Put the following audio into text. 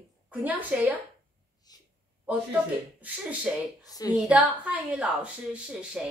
그냥谁요? 어떻게 是谁？你的汉语老师是谁？